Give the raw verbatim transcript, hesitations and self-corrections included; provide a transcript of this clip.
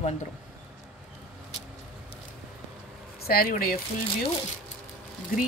வந்துடும். சாரியுடைய full view. Green.